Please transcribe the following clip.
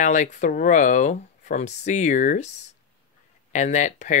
Throw from Sears, and that pair.